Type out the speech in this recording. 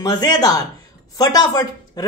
मजेदार फटाफट।